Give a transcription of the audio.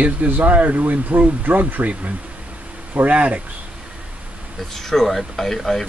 His desire to improve drug treatment for addicts. It's true. I